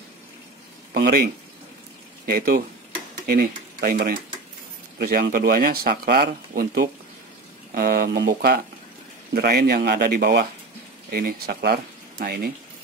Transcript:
pengering, yaitu ini timernya. Terus yang keduanya saklar untuk membuka drain yang ada di bawah ini saklar. Nah ini.